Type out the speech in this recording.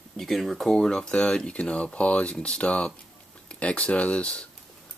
You can record off that, you can pause, you can stop, exit out of this.